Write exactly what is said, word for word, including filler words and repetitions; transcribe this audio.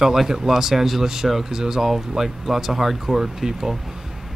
Felt like a Los Angeles show because it was all like lots of hardcore people.